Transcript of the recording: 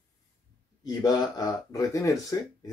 Y va a retenerse, es